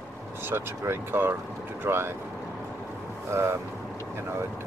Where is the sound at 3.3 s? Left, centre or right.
Right.